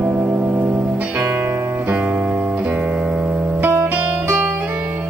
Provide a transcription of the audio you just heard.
(no speech)